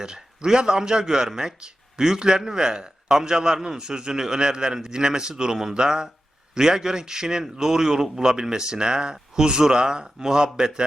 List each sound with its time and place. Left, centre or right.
0.0 s a man's voice: centre